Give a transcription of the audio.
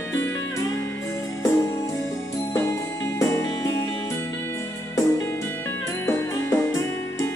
(no speech)